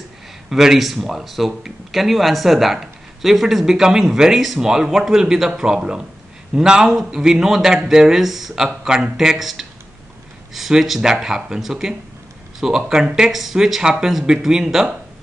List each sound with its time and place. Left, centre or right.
0.5 s speech: centre
8.6 s speech: centre